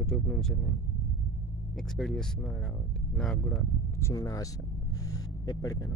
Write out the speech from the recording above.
YouTube నుంచి expect చేస్తున్నారు కాబట్టి నాకు కూడా చిన్న ఆశ ఎప్పటికైనా.